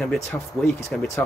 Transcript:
Going to be a tough week. It's going to be a tough.